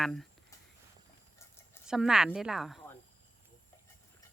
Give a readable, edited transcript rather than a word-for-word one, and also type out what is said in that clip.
ชำนาญเด้ล่ะ อ่อน